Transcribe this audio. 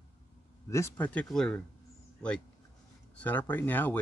This particular like setup right now